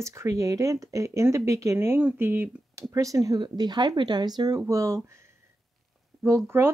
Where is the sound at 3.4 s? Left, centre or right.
Right.